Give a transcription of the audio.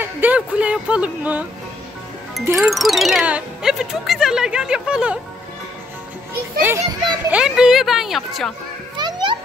Dev kule yapalım mı? Dev kuleler. Efe çok güzeller, gel yapalım. En büyüğü ben yapacağım. Sen yap.